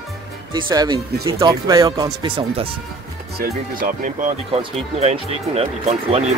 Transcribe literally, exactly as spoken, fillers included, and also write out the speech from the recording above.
Die Seilwinden, die taugt mir ja ganz besonders. Die Seilwinde ist abnehmbar und ich kann es hinten reinstecken, ne? Ich kann vorne.